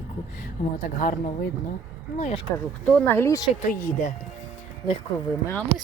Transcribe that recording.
Воно так гарно видно. Ну, я ж кажу, хто нагліший, то їде легковими. А ми